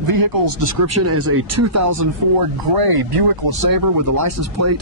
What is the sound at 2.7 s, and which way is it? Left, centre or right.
Speech, right.